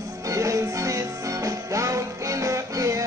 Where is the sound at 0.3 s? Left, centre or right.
Right.